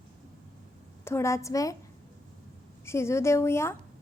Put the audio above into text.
थोडाच वेळ शिजू देऊया.